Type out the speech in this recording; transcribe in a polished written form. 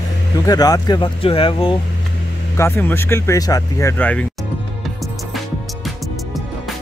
क्योंकि रात के वक्त जो है वो काफ़ी मुश्किल पेश आती है ड्राइविंग।